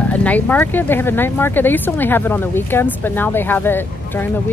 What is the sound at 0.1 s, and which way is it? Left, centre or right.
Speech, centre.